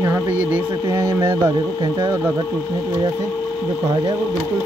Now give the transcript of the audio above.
यहाँ पे ये देख सकते हैं, ये मैंने धागे को खींचा है और धागा टूटने की वजह से जो कहा जाए वो बिल्कुल।